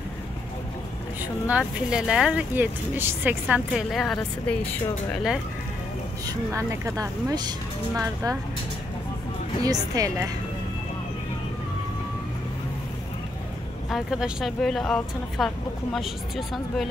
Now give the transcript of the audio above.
Şunlar fileler 70-80 TL arası değişiyor böyle. Şunlar ne kadarmış? Bunlar da 100 TL. Arkadaşlar böyle altını farklı kumaş istiyorsanız böyle.